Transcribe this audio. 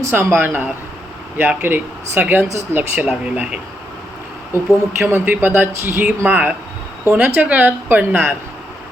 सांभाळणार याकडे सगळ्यांचंच लक्ष लागलेलं आहे. उपमुख्यमंत्रीपदाची ही माळ कोणाच्या गळ्यात पडणार?